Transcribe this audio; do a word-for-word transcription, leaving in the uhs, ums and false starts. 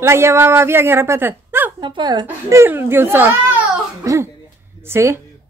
La llevaba bien y de repente, no, no puedo. Y de un solo. Sí.